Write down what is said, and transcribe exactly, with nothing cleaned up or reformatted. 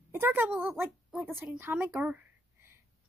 It starts out with like like the second comic or